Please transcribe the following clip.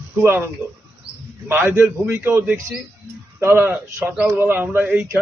খুব আনন্দ। মায়েদের ভূমিকাও দেখছি, তারা সকালবেলা আমরা এইখানে।